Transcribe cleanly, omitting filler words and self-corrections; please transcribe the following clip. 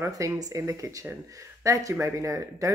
Of things in the kitchen that you maybe don't.